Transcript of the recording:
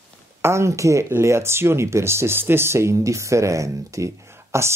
Anche le azioni per se stesse indifferenti.